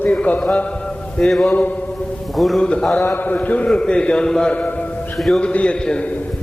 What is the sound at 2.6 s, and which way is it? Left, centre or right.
Speech, centre.